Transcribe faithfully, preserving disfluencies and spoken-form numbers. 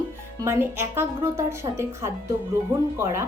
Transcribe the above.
মানে একাগ্রতার সাথে খাদ্য গ্রহণ করা।